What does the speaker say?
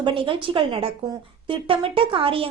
நிகழ்ச்சிகள் நடக்கும். திட்டமிட்ட காரியங்கள்.